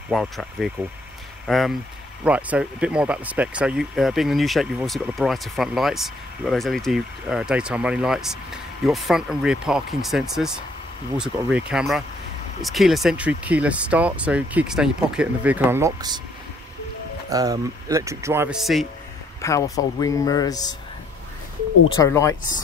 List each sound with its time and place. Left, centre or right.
0.1 s speech: centre
17.3 s speech: centre
19.4 s speech: centre
21.9 s speech: centre